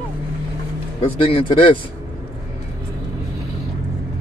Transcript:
Let's dig into this.